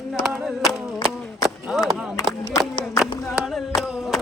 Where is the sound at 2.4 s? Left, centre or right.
Centre.